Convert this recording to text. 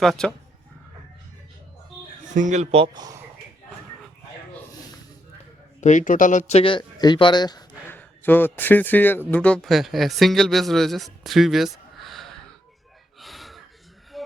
পাচ্ছ single pop. তো এই টোটাল হচ্ছে গিয়ে এই পারে তো 3 3 এর দুটো সিঙ্গেল বেস রয়েছে, 3 বেস।